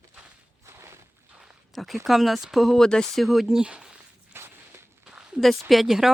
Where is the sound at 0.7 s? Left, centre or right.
Right.